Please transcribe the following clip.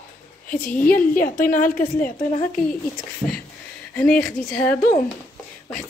حيت هي اللي عطيناها الكاس اللي عطيناها كيتكفح. هنايا خديت هادو واحد.